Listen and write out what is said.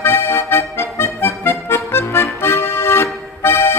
(no speech)